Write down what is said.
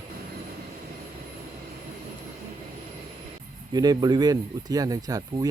อยู่ในบริเวณอุทยานแห่งชาติภูเวียง